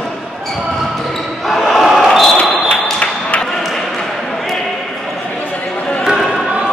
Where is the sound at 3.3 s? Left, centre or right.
Left.